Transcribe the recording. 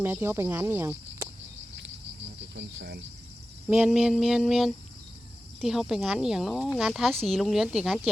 แม่ที่เขาไปงานอีหยัง มาแต่คอนสาร แม่นแม่นแม่นแม่น ที่เขาไปงานอีหยังเนาะงานทาสีโรงเรียนติงานแจ